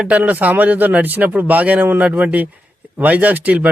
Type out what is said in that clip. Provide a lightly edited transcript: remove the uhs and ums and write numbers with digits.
టన్నుల సామర్థ్యంతో నడిచినప్పుడు బాగానే ఉన్నటువంటి వైజాగ్ స్టీల్ ప్లాంట్.